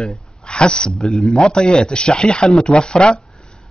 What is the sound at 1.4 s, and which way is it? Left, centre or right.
A man's voice, left.